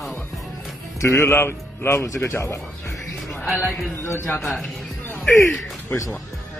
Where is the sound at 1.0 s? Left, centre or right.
Left.